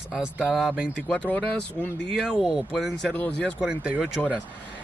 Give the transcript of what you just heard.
Hasta 24 horas, un día, o pueden ser 2 días, 48 horas.